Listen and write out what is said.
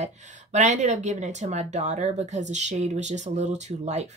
But I ended up giving it to my daughter because the shade was just a little too light.